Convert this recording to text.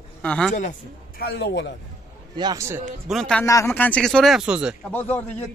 Uchalasi tanlab oladi. Yaxshi. Buni tan narxini qanchaga so'rayapsiz o'zi? Bozorda.